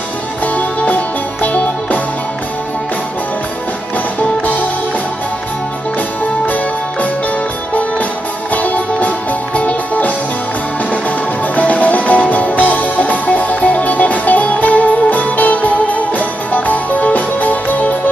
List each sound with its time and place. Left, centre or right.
0.6 s music: left
6.4 s music: left
8.5 s music: left